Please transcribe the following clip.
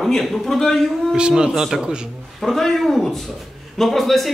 Нет, ну продаются. 18, а, такой же. Продаются. Но просто на